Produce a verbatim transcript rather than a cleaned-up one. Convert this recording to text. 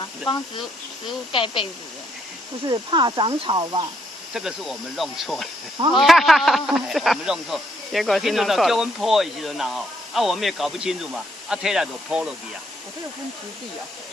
帮植物植物盖被子的。不是怕长草吧？这个是我们弄错了。哦，我们弄错。结果是弄错了。叫阮铺的时阵啊吼，啊我们也搞不清楚嘛，啊提来就铺落去啊。我这个分质地啊。